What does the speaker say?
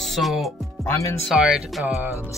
So I'm inside the